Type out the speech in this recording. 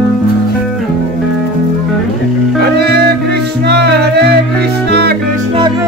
Hare Krishna, Hare Krishna, Krishna.